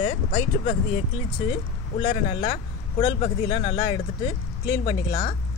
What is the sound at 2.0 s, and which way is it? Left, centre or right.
Speech, centre.